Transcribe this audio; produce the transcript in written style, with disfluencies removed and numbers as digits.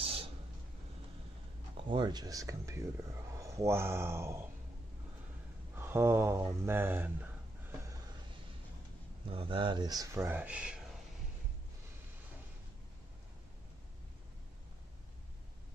Gorgeous computer. Wow. Oh man. Now that is fresh.